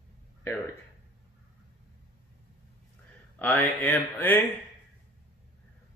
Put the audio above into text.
Eric. I am a.